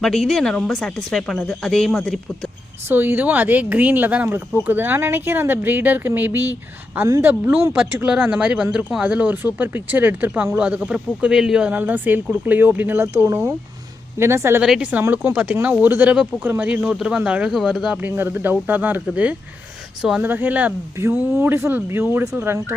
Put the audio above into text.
But இது என்னை ரொம்ப சாட்டிஸ்ஃபை பண்ணுது. அதே மாதிரி பூத்து. ஸோ இதுவும் அதே க்ரீனில் தான் நம்மளுக்கு பூக்குது. நான் நினைக்கிறேன் அந்த ப்ரீடருக்கு மேபி அந்த ப்ளூம் பர்டிகுலராக அந்த மாதிரி வந்திருக்கும். அதில் ஒரு சூப்பர் பிக்சர் எடுத்திருப்பாங்களோ, அதுக்கப்புறம் பூக்கவே இல்லையோ, அதனால தான் சேல் கொடுக்கலையோ அப்படின்னு எல்லாம் தோணும். ஏன்னா சில வெரைட்டிஸ் நம்மளுக்கும் பார்த்திங்கன்னா ஒரு தடவை பூக்கிற மாதிரி இன்னொரு தடவை அந்த அழகு வருதா அப்படிங்கிறது டவுட்டாக தான் இருக்குது. ஸோ அந்த வகையில் பியூட்டிஃபுல் பியூட்டிஃபுல் ரங்.